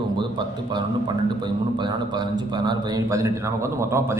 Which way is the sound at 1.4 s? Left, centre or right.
Centre.